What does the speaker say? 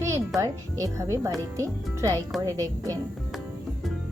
একবার এভাবে বাড়িতে ট্রাই করে দেখবেন।